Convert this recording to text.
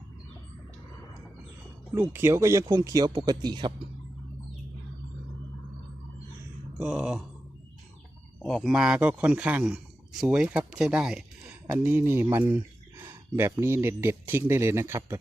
ลูกเขียวก็ยังคงเขียวปกติครับ ก็ ออกมาก็ค่อนข้างสวยครับใช้ได้ อันนี้นี่มัน แบบนี้เด็ดๆทิ้งได้เลยนะครับแบบ